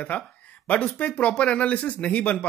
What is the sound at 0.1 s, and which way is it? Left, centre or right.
Speech, left.